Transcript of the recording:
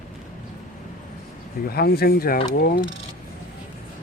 이거 항생제하고.